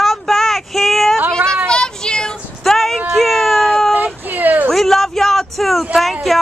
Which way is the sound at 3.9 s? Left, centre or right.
Right.